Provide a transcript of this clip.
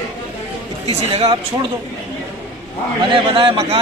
इतनी सी जगह आप छोड़ दो, बने बनाए मकान।